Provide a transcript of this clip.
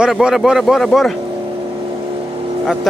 Bora, bora, bora, bora, bora.